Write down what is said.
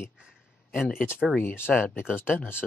And it's very sad because Dennis